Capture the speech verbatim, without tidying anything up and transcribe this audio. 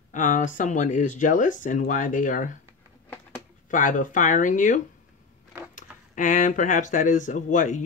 Uh, someone is jealous and why they are five of firing you. And perhaps that is of what you.